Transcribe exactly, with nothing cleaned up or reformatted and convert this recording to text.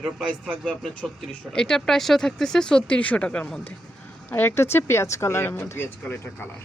এটার প্রাইস থাকবে আপনার ছত্রিশশো টাকা। এটা প্রাইসটাও থাকতেছে ছত্রিশশো টাকার মধ্যে। আর একটা হচ্ছে পেঁয়াজ কালারের মধ্যে। পেঁয়াজ কালার, এটা কালার।